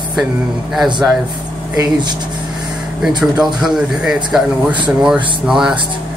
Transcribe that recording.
And as I've aged into adulthood, it's gotten worse and worse in the last